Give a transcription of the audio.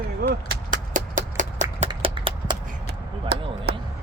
볼 많이 나오네.